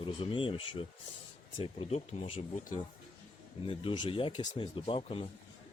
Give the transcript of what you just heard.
Розуміємо, що цей продукт може бути не дуже якісний, з добавками.